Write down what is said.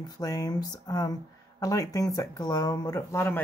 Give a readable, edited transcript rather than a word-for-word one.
Flames. I like things that glow. A lot of my